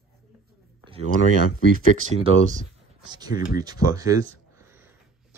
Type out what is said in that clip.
If you're wondering, I'm refixing those security breach plushes.